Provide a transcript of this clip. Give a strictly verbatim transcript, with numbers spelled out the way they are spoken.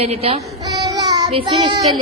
ബസ്സിന് ഇഷ്ടല്ലേ?